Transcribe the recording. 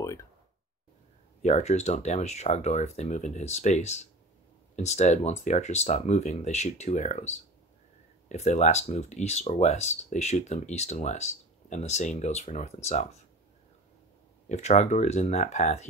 The archers don't damage Trogdor if they move into his space. Instead, once the archers stop moving, they shoot 2 arrows. If they last moved east or west, they shoot them east and west, and the same goes for north and south. If Trogdor is in that path, he